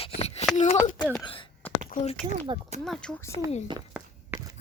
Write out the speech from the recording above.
Ne oldu? Korkuyorum bak, onlar çok sinirli.